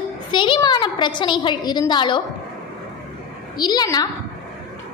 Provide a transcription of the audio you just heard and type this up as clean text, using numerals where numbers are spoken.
செரிமான பிரச்சனைகள் இருந்தாலோ இல்லைன்னா.